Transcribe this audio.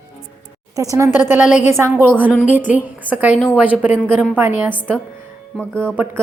त्याच्यानंतर त्याला लगेच आंघोळ घालून घेतली. सकाळी 9 वाजेपर्यंत गरम पाणी असतं, मग पटकन.